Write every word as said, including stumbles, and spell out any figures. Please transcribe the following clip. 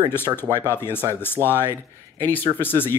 And just start to wipe out the inside of the slide. Any surfaces that you